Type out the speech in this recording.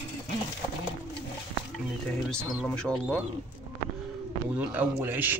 النتاهي بسم الله ما شاء الله. ودول أول عش.